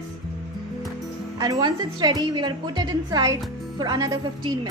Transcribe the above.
And once it's ready, we're going to put it inside for another 15 minutes.